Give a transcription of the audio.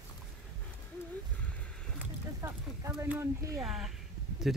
There's something going on here. Did